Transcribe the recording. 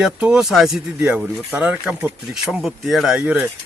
ইয়াত্তু চাই চিতি দিয়া ফরিবো। তারার এক্কান পৈতৃক সম্পত্তি এডে আইয়রে।